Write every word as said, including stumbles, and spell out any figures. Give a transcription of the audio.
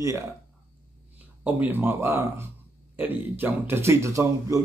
ကအောင်မြင်မှာပါ။အဲ့ဒီအကြောင်းတစ်စိတ်တစ်စောင်းပြော။